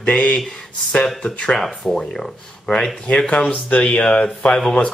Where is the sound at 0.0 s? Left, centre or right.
Left.